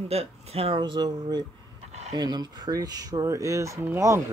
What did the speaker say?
That towers over it, and I'm pretty sure is longer.